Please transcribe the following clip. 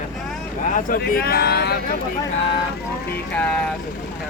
ครับ โชคดีครับ โชคดีครับ โชคดีครับ โชคดีครับ